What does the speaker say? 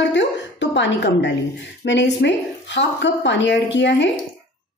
करते हो तो पानी कम डालिए। मैंने इसमें हाफ कप पानी ऐड किया है।